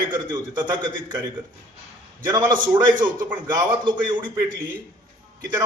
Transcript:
कार्यकर्ते होते, तथाकथित कार्यकर्ते, ज्यांना मला सोडायचं होतं, पण गावात लोक एवढी पेटली की त्यांना.